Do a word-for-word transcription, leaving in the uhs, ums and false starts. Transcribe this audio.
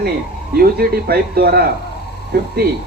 UGD pipe ద్వారా fifty.